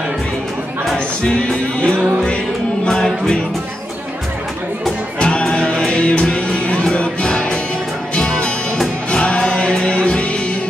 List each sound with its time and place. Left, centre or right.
0.9 s music: left
5.2 s music: centre